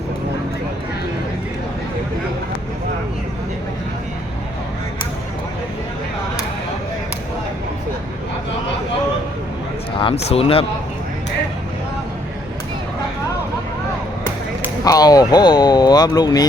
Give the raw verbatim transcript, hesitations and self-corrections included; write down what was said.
สามศูนย์ครับ เอาโหครับลูกนี้